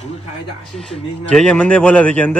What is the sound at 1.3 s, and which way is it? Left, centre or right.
A man's voice, centre.